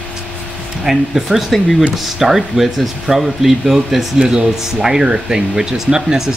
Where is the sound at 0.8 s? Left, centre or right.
Centre.